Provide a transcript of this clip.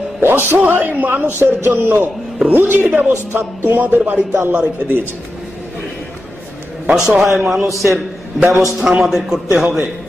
অসহায় মানুষের জন্য রুজির ব্যবস্থা তোমাদের বাড়িতে আল্লাহ রেখে দিয়েছে। অসহায় মানুষের ব্যবস্থা আমাদের করতে হবে।